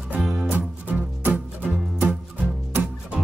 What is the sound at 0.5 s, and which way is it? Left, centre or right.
Music, right.